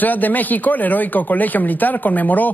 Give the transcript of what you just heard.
Ciudad de México, el heroico Colegio Militar conmemoró